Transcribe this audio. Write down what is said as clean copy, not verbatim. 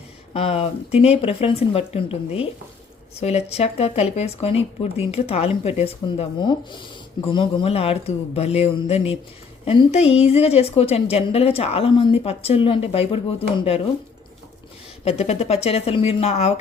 తినే ప్రిఫరెన్స్ని బట్టి ఉంటుంది. సో ఇలా చక్కగా కలిపేసుకొని ఇప్పుడు దీంట్లో తాలింపు పెట్టేసుకుందాము. గుమగుమలాడుతూ భలే ఉందని. ఎంత ఈజీగా చేసుకోవచ్చు అండి. జనరల్గా చాలామంది పచ్చళ్ళు అంటే భయపడిపోతూ ఉంటారు. పెద్ద పెద్ద పచ్చళ్ళు అసలు మీరు నా ఆవకాయ.